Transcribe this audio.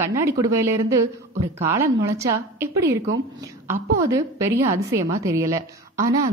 கண்ணாடி குடுவையில இருந்து ஒரு காளான் முளைச்சா எப்படி இருக்கும்? அப்போ அது பெரிய அதிசயமா தெரியல. ஆனா.